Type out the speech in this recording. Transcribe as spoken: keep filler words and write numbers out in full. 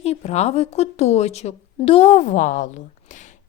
Правий куточок до овалу.